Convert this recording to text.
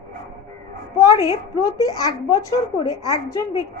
পরে প্রতি এক বছর করে একজন ব্যক্তি।